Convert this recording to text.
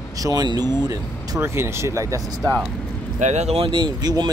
Showing nude and twerking and shit like that's the style. Like, that's the only thing you women.